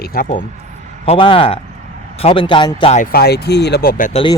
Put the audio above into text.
ครับผม เพราะว่า เขาเป็นการจ่ายไฟที่ระบบแบตเตอรี่